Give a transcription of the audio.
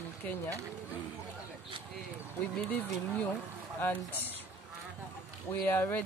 In Kenya. We believe in you and we are ready.